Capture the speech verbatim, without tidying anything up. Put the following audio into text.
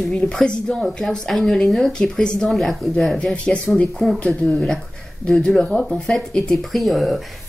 Le président Klaus Heiner Lehne, qui est président de la, de la vérification des comptes de la, de, de l'Europe, en fait, était pris euh,